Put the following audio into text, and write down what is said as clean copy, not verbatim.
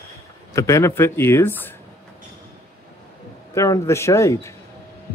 The benefit is they're under the shade.